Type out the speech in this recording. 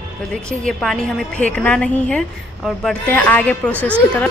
तो देखिए ये पानी हमें फेंकना नहीं है और बढ़ते हैं आगे प्रोसेस की तरफ।